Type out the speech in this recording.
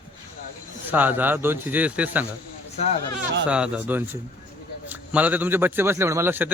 6200 जे तेच सांगा. 6200. मला ते तुमचे बच्चे बसले म्हणून मला लक्षात.